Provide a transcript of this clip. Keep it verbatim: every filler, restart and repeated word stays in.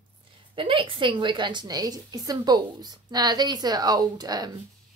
The next thing we're going to need is some balls. Now these are old um,